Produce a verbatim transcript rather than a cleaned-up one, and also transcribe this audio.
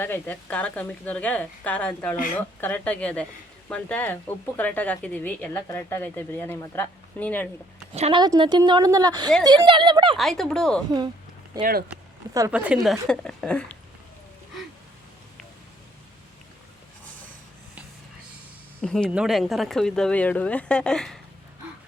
ಐತೆ. ಖಾರ ಕಮ್ಮಿ ಇದ್ದವ್ರಿಗೆ ಖಾರ ಅಂತ ಹೇಳೋಳು, ಕರೆಕ್ಟಾಗಿ ಇದೆ. ಮತ್ತು ಉಪ್ಪು ಕರೆಕ್ಟಾಗಿ ಹಾಕಿದ್ದೀವಿ, ಎಲ್ಲ ಕರೆಕ್ಟಾಗೈತೆ ಬಿರಿಯಾನಿ ಮಾತ್ರ. ನೀನು ಹೇಳು ಈಗ. ಚೆನ್ನಾಗತ್ತೆ, ನಾ ತಿಂದು ನೋಡಿದ್ನಲ್ಲ, ತಿಂದು ಬಿಡ. ಆಯಿತು ಬಿಡು, ಹೇಳು ಸ್ವಲ್ಪ ತಿಂದ. ಇದು ನೋಡಿ ಹೆಂಗೆ ಕರಕವಿದ್ದಾವೆ ಎರಡುವೆ.